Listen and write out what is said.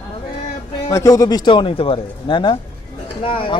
মানে কেউ তো 20টাও নিতে পারে, না না? না।